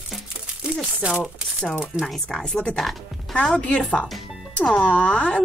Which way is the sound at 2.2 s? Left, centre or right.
Left.